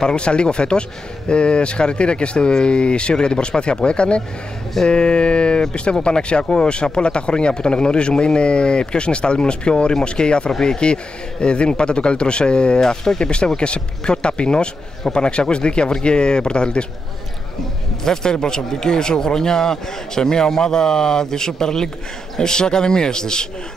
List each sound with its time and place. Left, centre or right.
0.0 s speech: left
12.8 s speech: centre
13.2 s speech: left
18.0 s speech: left